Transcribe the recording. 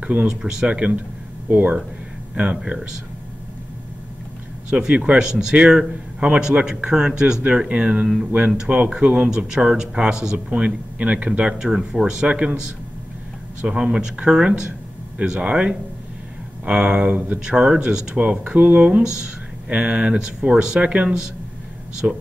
Coulombs per second or amperes. So a few questions here. How much electric current is there in when 12 coulombs of charge passes a point in a conductor in 4 seconds? So how much current is I? The charge is 12 coulombs and it's 4 seconds. So